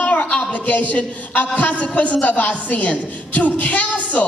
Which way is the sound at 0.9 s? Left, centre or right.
Left.